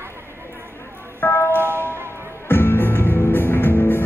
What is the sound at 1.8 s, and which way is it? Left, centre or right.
Music, right.